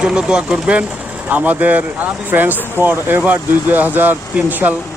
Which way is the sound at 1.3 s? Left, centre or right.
Right.